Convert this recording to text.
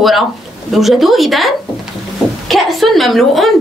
يوجد إذن كأس مملوء.